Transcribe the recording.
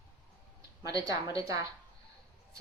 มาเด้อจ้า มาเด้อจ้า